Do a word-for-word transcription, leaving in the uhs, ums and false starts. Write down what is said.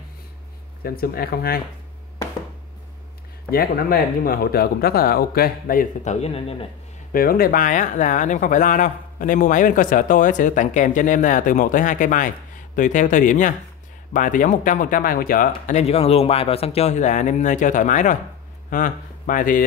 Samsung A không hai. Giá của nó mềm nhưng mà hỗ trợ cũng rất là ok. Đây là thử cho anh em này. Về vấn đề bài á là anh em không phải lo đâu. Anh em mua máy bên cơ sở tôi sẽ tặng kèm cho anh em là từ một tới hai cây bài tùy theo thời điểm nha. Bài thì giống một trăm phần trăm bài ngoài chợ, anh em chỉ cần luồn bài vào sân chơi là anh em chơi thoải mái rồi ha. Bài thì.